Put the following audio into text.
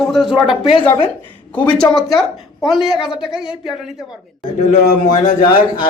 কবুতরের জোড়াটা পেয়ে যাবেন, খুবই চমৎকার। অনলি 1000 টাকায় এই পেয়ারটা নিতে পারবেন। এটা হলো ময়না জাগ।